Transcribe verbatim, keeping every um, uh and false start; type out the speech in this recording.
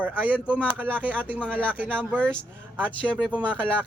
Ayan po mga kalaki ating mga lucky numbers. At syempre po mga kalaki,